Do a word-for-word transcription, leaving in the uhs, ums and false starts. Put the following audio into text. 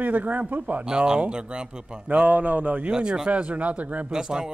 Be the Grand Poobah. No. I'm their Grand Poobah. No, no, no. You and your That's not- Fez are not the Grand Poobah. That's not.